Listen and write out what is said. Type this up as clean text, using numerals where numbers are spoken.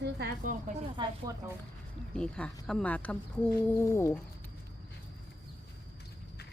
ถือขากล้องคอยสิคายโคตรเอา นี่ค่ะคำหมากคำพู